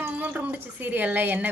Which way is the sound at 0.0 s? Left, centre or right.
Right.